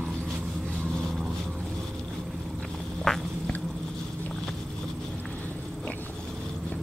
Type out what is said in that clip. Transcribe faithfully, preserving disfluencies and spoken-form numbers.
(no speech)